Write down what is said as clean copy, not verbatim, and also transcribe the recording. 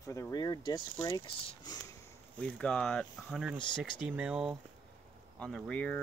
For the rear disc brakes, we've got 160 mil on the rear.